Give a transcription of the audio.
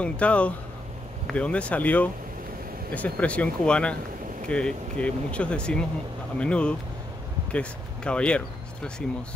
Preguntado de dónde salió esa expresión cubana que muchos decimos a menudo, que es caballero. Nosotros decimos.